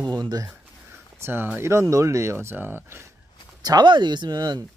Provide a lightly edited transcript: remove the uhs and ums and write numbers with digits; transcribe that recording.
부분들. 자, 이런 논리예요. 자, 잡아야 되겠으면.